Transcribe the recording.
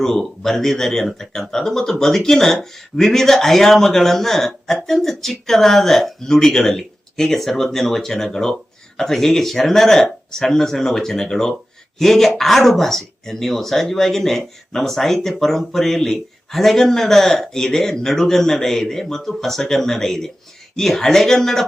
ಬರೆದಿದ್ದಾರೆ ಅನ್ನತಕ್ಕಂಥದ್ದು ಮತ್ತು ಬದುಕಿನ ವಿವಿಧ ಆಯಾಮಗಳನ್ನ ಅತ್ಯಂತ ಚಿಕ್ಕದಾದ ನುಡಿಗಳಲ್ಲಿ ಹೇಗೆ ಸರ್ವಜ್ಞನ ವಚನಗಳು ಅಥವಾ ಹೇಗೆ ಶರಣರ ಸಣ್ಣ ಸಣ್ಣ ವಚನಗಳು, ಹೇಗೆ ಆಡು ಭಾಷೆ. ನೀವು ಸಹಜವಾಗಿಯೇ ನಮ್ಮ ಸಾಹಿತ್ಯ ಪರಂಪರೆಯಲ್ಲಿ ಹಳೆಗನ್ನಡ ಇದೆ, ನಡುಗನ್ನಡ ಇದೆ ಮತ್ತು ಹೊಸಗನ್ನಡ ಇದೆ. ಈ ಹಳೆಗನ್ನಡ.